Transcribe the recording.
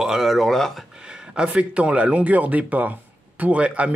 Alors là, affectant la longueur des pas pourrait